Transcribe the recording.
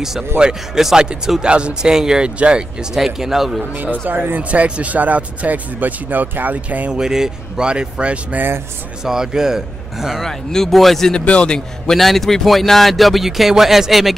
Support it. It's like the 2010 year jerk. It's taking over. I mean, it started in Texas. Shout out to Texas, but you know, Cali came with it, brought it fresh, man. It's all good. All right, New Boyz in the building with 93.9 WKYS. Hey, man.